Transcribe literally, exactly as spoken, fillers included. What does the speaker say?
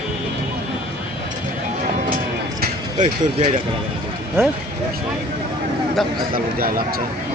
এই তোর বিয়ে করা। হ্যাঁ। ডাক্তার যা লাগছে।